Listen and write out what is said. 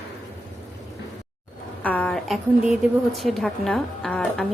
আর এখন দিয়ে দেবো হচ্ছে ঢাকনা। আর আমি